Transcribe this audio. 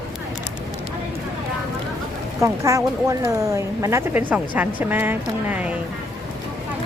กล่องข้าวอ้วนๆเลย มันน่าจะเป็นสองชั้นใช่ไหมข้างใน